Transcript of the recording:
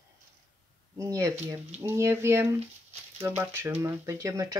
Nie wiem, nie wiem. Zobaczymy. Będziemy czekać.